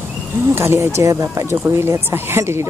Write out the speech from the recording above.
Kali aja Bapak Jokowi lihat saya di.